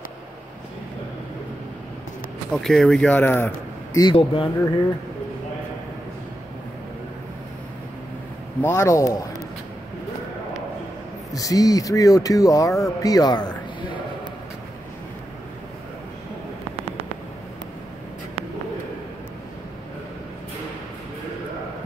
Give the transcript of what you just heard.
Okay, we got a Eagle Bender here. Model Z302R PR.